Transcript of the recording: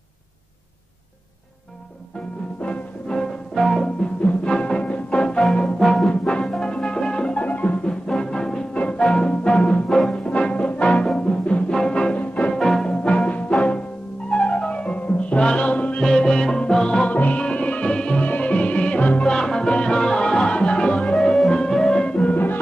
שלום לבן דודי.